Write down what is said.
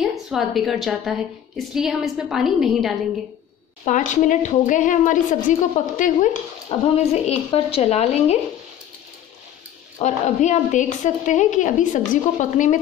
या स्वाद बिगड़ जाता है, इसलिए हम इसमें पानी नहीं डालेंगे। 5 मिनट हो गए हैं हमारी सब्ज़ी को पकते हुए। अब हम इसे एक बार चला लेंगे और अभी आप देख सकते हैं कि अभी सब्ज़ी को पकने में